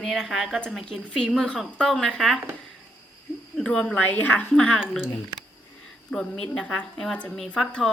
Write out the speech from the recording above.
นี่นะคะ ก็จะมากินฝีมือของโต้งนะคะ รวมหลายอย่างมากเลย รวมมิตรนะคะ ไม่ว่าจะมีฟักทอง